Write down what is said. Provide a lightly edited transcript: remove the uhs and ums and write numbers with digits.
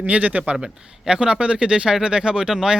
নিয়ে যেতে পারবেন। এখন আপনাদেরকে যে শাড়িটা দেখাবো এটা 9